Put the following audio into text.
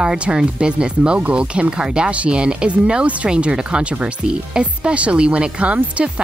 Turned business mogul Kim Kardashian is no stranger to controversy, especially when it comes to